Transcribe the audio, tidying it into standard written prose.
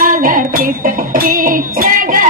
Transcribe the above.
തകർത്തിട്ട് Keechaka.